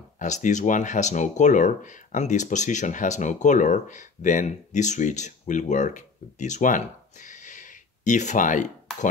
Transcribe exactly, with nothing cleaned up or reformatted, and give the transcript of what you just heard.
As this one has no color and this position has no color, then this switch will work with this one. If I